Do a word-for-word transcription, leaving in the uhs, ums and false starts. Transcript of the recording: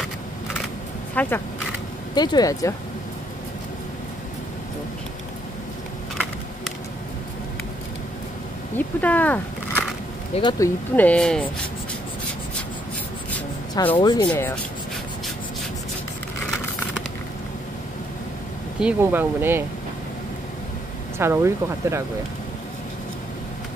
살짝 떼줘야죠. 이렇게. 이쁘다. 얘가 또 이쁘네. 잘 어울리네요. 디공방문에 잘 어울릴 것 같더라고요.